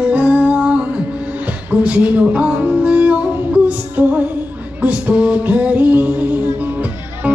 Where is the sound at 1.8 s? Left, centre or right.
Centre.